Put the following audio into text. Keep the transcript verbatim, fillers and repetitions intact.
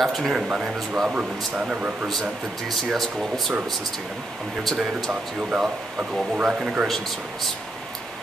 Afternoon, my name is Rob Rubenstein. I represent the D C S Global Services team. I'm here today to talk to you about a global rack integration service.